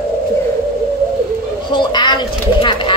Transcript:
Whole attitude, have.